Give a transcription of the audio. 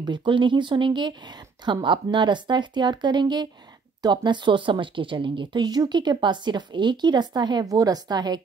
बिल्कुल नहीं सुनेंगे, हम अपना रास्ता इख्तियार करेंगे, तो अपना सोच समझ के चलेंगे। तो यूके के पास सिर्फ एक ही रास्ता है, वो रास्ता है।